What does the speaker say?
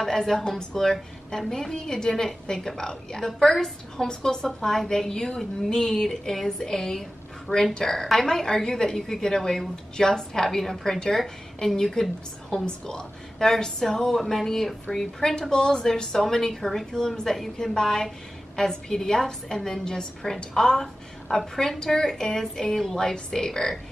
As a homeschooler that maybe you didn't think about yet. The first homeschool supply that you need is a printer. I might argue that you could get away with just having a printer and you could homeschool. There are so many free printables, there's so many curriculums that you can buy as PDFs and then just print off. A printer is a lifesaver.